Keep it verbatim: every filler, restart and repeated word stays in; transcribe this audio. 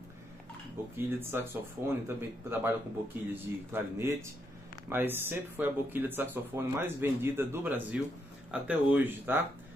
Boquilha de saxofone, também trabalha com boquilhas de clarinete, mas sempre foi a boquilha de saxofone mais vendida do Brasil até hoje, tá?